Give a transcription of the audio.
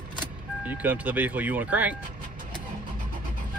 You come to the vehicle you want to crank.